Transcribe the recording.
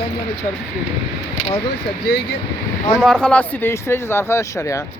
Yan yana çarpışıyor. Arkadaşlar CG Bunun arka lastiği değiştireceğiz arkadaşlar ya.